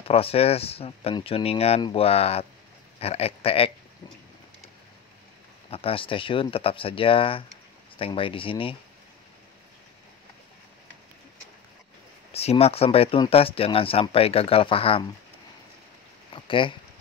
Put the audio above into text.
Proses pentuningan buat RXTX. Maka stasiun tetap saja standby di sini. Simak sampai tuntas, jangan sampai gagal paham. Oke.